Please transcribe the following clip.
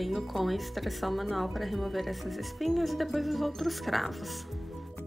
Venho com a extração manual para remover essas espinhas e depois os outros cravos.